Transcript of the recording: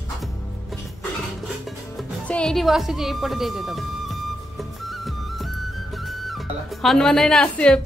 ସେ ଏଇଠି ବସିଛି, ଏଇପଟେ ଦେଇଦେ ତାକୁ। ହନୁମାନ ଏଇନା ଆସିବେ।